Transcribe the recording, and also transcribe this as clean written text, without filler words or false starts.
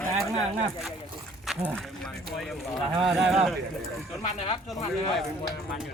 ข้างหน้าข้างหน้า ได้ป่ะได้ป่ะ ชนมันนะครับชนมันเลย